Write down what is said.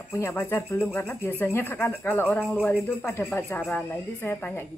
Punya pacar belum? Karena biasanya kalau orang luar itu pada pacaran. Nah, ini saya tanya.